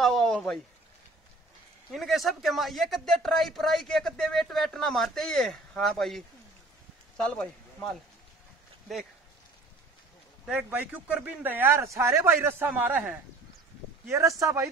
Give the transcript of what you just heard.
आओ आओ भाई, इनके सबके ये कद्दे ट्राई पराई के कद्दे वेट वेट ना मारते ये। हाँ भाई चल भाई माल देख देख भाई क्यों कर बिंद है यार, सारे भाई रस्सा मारा है ये रस्सा भाई।